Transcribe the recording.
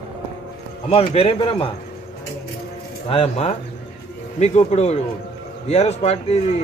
అమ్మా, మీ పేరేం పేరమ్మా? రాయమ్మా. మీకు ఇప్పుడు బీఆర్ఎస్ పార్టీ.